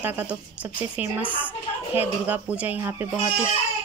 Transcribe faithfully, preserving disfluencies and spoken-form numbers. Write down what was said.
का तो सबसे फेमस है दुर्गा पूजा। यहाँ पे बहुत ही।